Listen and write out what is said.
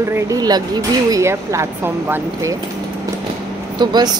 Already लगी भी हुई है प्लेटफॉर्म 1 पे, तो बस।